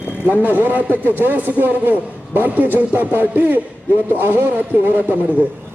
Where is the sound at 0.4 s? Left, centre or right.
Right.